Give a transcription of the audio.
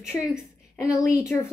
Truth and a leader of